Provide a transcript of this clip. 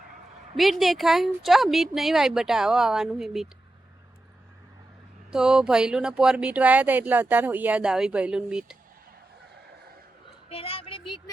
Bit દેખાય? ચો bit નહીં વાય બટા, આવો આવવાનું હે બીટ. તો ભૈલું ને પોર બીટ વાયા હતા, એટલે અત્યારે યાદ આવી ભૈલું બીટ. પેલા આપણે બીટ.